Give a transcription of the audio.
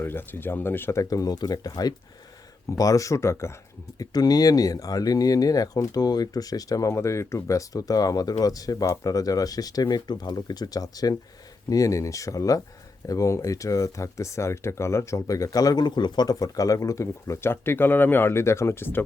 যাচ্ছি জামদানির সাথে একদম নতুন একটা হাইপ, 1200 টাকা। একটু নিয়ে নিন, আর্লি নিয়ে নিন। এখন তো একটু শেষ টাইম আমাদের একটু ব্যস্ততা আমাদেরও আছে, বা আপনারা যারা শেষ টাইমে একটু ভালো কিছু চাচ্ছেন নিয়ে নিন ইনশাআল্লাহ। এবং এটা থাকতেছে আরেকটা কালার, জলপাই কালারগুলো খুলো ফটাফট, কালারগুলো তুমি খুলো। চারটি কালার আমি আর্লি দেখানোর চেষ্টা।